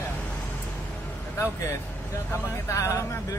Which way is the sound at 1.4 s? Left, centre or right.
Left.